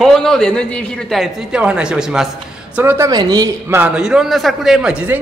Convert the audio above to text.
高濃度 ND フィルターについてお話をします。そのために、いろんな作例、事前